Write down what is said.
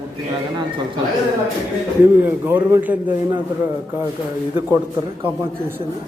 3 ತಿಂಗಳಾಗನ ಒಂದು ಸ್ವಲ್ಪ ಸ್ವಲ್ಪ. ನಿಮಗೆ ಗೌರ್ಮೆಂಟಿಂದ ಏನಾದರೂ ಇದು ಕೊಡ್ತಾರೆ, ಕಾಂಪನ್ಸೇಷನ್?